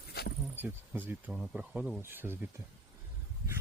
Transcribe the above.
Звідти воно проходило, чи це звідти.